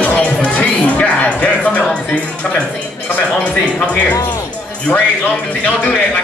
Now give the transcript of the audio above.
Uncle T, God damn, come here, Uncle T. Come here. Come here, Uncle T. Come here. Braids, Uncle T. Don't do that. Like.